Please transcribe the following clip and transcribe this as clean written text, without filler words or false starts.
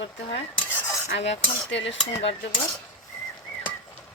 করতে হয়। আমি এখন তেলের সোমবার দেবো।